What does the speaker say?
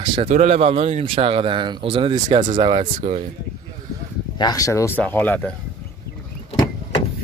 Yaxshi, to'rala ballon yumshog'idan, o'zini diskasi заводской. Yaxshi do'stlar holati.